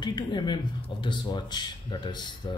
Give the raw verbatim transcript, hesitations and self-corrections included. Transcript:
forty-two millimeters of this watch, that is the